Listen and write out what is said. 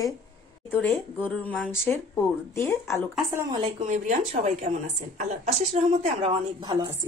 ভিতরে গরুর মাংসের পুর দিয়ে আলু। আসসালামু আলাইকুম এভরিওয়ান, সবাই কেমন আছেন? আল্লাহর অশেষ রহমতে আমরা অনেক ভালো আছি।